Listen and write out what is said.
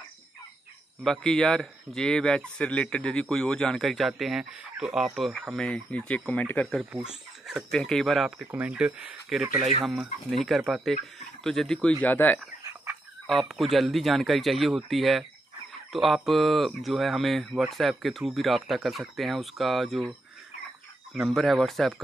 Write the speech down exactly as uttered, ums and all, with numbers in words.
बाकी यार जे बैच से रिलेटेड यदि कोई और जानकारी चाहते हैं तो आप हमें नीचे कमेंट कर कर पूछ सकते हैं। कई बार आपके कमेंट के रिप्लाई हम नहीं कर पाते, तो यदि कोई ज़्यादा आपको जल्दी जानकारी चाहिए होती है तो आप जो है हमें व्हाट्सएप के थ्रू भी राब्ता कर सकते हैं। उसका जो नंबर है व्हाट्सएप का।